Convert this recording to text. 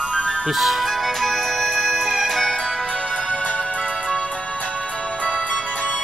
よし。